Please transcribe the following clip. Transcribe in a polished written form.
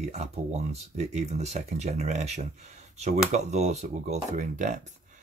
Apple ones, even the second generation. So we've got those that we'll go through in depth.